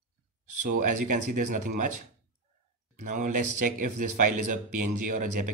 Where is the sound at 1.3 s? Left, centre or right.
Right.